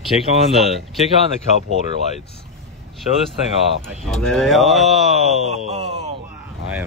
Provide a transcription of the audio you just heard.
Kick on the cup holder lights. Show this thing off. Oh, there they are. Oh. I am.